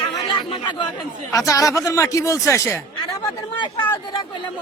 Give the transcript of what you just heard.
আমার এক মাস আগে আনছে। আচ্ছা, আরাফাতের মা কি বলছে এসে? আরাফাতের মা পাও ধরে কইলাম।